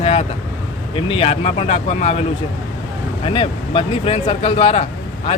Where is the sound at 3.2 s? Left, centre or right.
Left.